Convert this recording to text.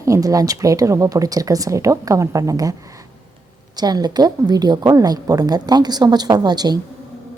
இந்த lunch plate ரொம்ப பிடிச்சிருக்குன்னு சொல்லிவிட்டு கமெண்ட் பண்ணுங்கள். சேனலுக்கு வீடியோக்கும் லைக் போடுங்க. Thank you so much for வாட்சிங்.